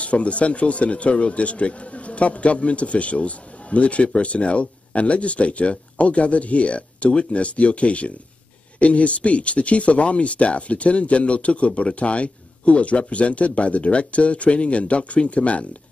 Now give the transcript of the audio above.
From the Central Senatorial District, top government officials, military personnel, and legislature all gathered here to witness the occasion. In his speech, the Chief of Army Staff, Lieutenant General Tukur Buratai, who was represented by the Director, Training and Doctrine Command,